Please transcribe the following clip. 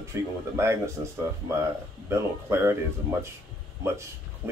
Treatment with the magnets and stuff, my mental clarity is much, much.